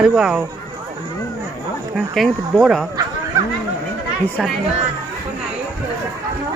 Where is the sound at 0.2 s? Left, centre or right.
Centre.